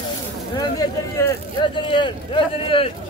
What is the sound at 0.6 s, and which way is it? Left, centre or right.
Speech, centre.